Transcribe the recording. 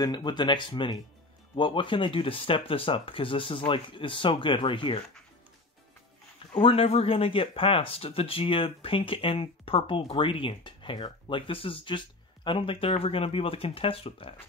With the next mini? What can they do to step this up? Because this is like, is so good right here. We're never gonna get past the Gia pink and purple gradient hair. Like, this is just, I don't think they're ever gonna be able to contest with that.